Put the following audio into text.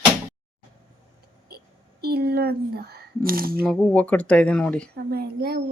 ಇಲ್ಲೊಂದು. ಮಗು ಹೂವು ಕಟ್ತಾ ಇದೆ ನೋಡಿ. ಆಮೇಲೆ.